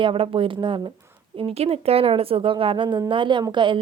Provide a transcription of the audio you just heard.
അവിടെ പോയിരുന്നതാണ്. എനിക്ക് നിൽക്കാനാണ് സുഖം. കാരണം നിന്നാൽ നമുക്ക്.